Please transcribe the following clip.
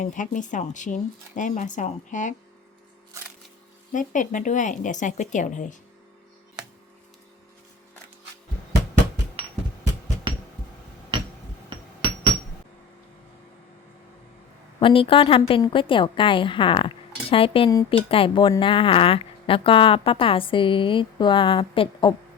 1แพ็คมี 2 ชิ้น ได้มา 2 แพ็ค ได้เป็ดมาด้วย เดี๋ยวใส่ก๋วยเตี๋ยวเลย วันนี้ก็ทำเป็นก๋วยเตี๋ยวไก่ค่ะ ใช้เป็นปีกไก่บนนะคะ แล้วก็ป้าป่าซื้อตัวเป็ดอบ